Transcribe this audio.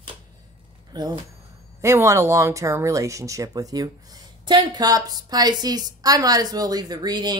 Oh, they want a long-term relationship with you. 10 Cups, Pisces. I might as well leave the reading.